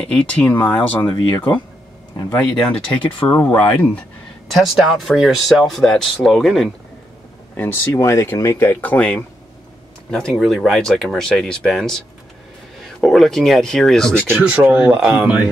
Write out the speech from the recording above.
18 miles on the vehicle. I invite you down to take it for a ride and test out for yourself that slogan and see why they can make that claim. Nothing really rides like a Mercedes-Benz. What we're looking at here is the control